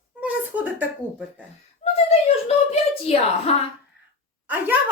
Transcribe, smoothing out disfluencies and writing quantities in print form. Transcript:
Може, сходите купите. Даєш, ну опять я, га? А я